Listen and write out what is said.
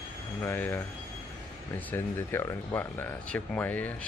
Hôm nay mình xin giới thiệu đến các bạn là chiếc máy.